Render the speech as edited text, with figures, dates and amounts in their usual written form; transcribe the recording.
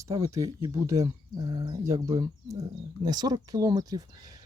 Ставити і буде якби не 40 кілометрів.